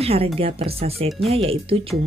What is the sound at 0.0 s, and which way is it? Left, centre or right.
Speech, centre.